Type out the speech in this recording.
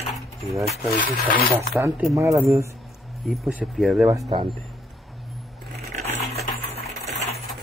Mira, es que a veces están bastante mal, amigos, y pues se pierde bastante.